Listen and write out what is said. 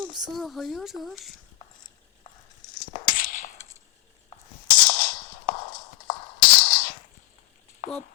Sana hayırdır? Lan.